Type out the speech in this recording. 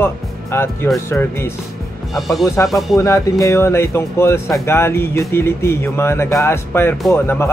At your service. Ang pag-uusapan po natin ngayon ay tungkol sa galley utility, yung mga nag-a-aspire po na